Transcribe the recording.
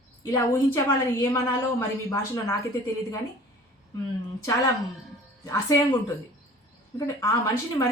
ఇలా ఊహించే వాళ్ళని ఏమనాలో మరి మీ భాషలో నాకైతే తెలియదు, కానీ చాలా అసహ్యంగా ఉంటుంది. ఎందుకంటే ఆ మనిషిని.